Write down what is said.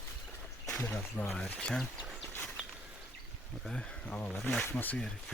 Biraz daha erken ve havaların açması gerekiyor.